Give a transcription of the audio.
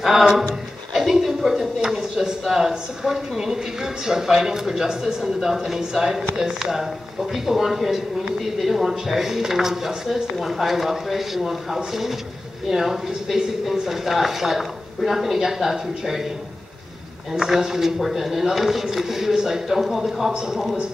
I think the important thing is just support community groups who are fighting for justice in the Downtown Eastside, because what people want here in the community, they don't want charity, they want justice, they want higher wealth rates, they want housing, just basic things like that. But we're not going to get that through charity. And so that's really important. And other things they can do is like, don't call the cops on homeless.